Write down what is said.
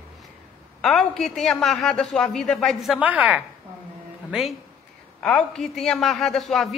Algo que tem amarrado a sua vida vai desamarrar. Amém? Amém? Algo que tem amarrado a sua vida.